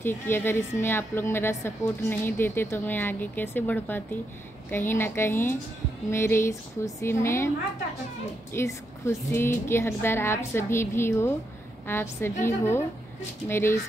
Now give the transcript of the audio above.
थी कि अगर इसमें आप लोग मेरा सपोर्ट नहीं देते तो मैं आगे कैसे बढ़ पाती। कहीं ना कहीं मेरे इस खुशी में, इस खुशी के हकदार आप सभी भी हो, आप सभी हो मेरे इस।